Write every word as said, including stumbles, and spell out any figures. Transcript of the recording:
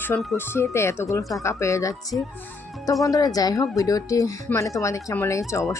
ভীষণ খুশি, এতগুলো টাকা পেয়ে যাচ্ছি। তো বন্ধুরা, যাই হোক, ভিডিওটি মানে তোমাদের কেমন লেগেছে অবশ্যই।